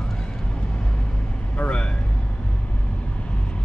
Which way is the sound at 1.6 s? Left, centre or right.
Left.